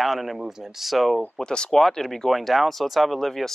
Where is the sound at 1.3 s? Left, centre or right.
Left.